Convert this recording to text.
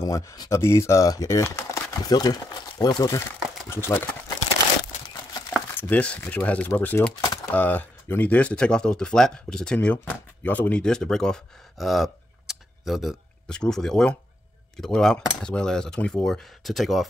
One of these, your filter, oil filter, which looks like this. Make sure it has this rubber seal. You'll need this to take off the flap, which is a 10 mil. You also will need this to break off the screw for the oil. Get the oil out, as well as a 24 to take off.